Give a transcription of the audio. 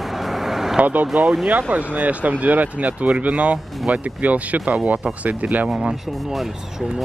O daugiau nieko, žinai, aš tam dviratį neturbinau, va tik dėl šito buvo toksai dilema man. Šaunuolis.